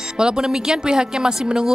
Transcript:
Walaupun demikian, pihaknya masih menunggu.